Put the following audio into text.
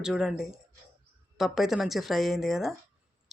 చూడండి, పప్పు అయితే మంచిగా ఫ్రై అయింది కదా.